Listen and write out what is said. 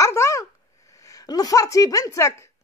عرضها، نفرتي بنتك.